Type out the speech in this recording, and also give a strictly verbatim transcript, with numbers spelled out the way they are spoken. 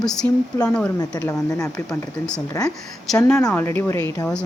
ரொம்ப சிம்பிளான ஒரு மெத்தடில் வந்து நான் எப்படி பண்ணுறதுன்னு சொல்கிறேன். சன்னா நான் ஆல்ரெடி ஒரு எயிட் ஹவர்ஸ்.